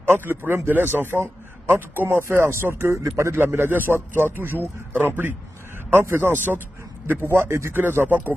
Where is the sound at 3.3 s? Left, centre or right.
Right.